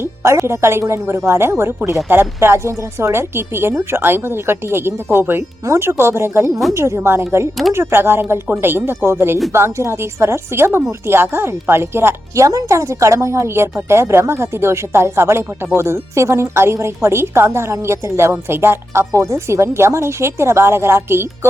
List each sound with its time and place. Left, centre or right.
0.0 s speech: right